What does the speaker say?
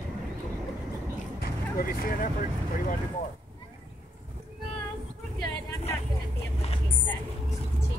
Have you seen enough, or do you want to do more? No, we're good. I'm not going to be able to taste that.